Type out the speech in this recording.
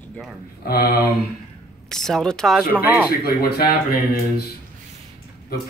Sell the Taj Mahal. Basically what's happening is the